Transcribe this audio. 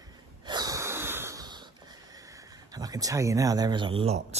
And I can tell you now, there is a lot.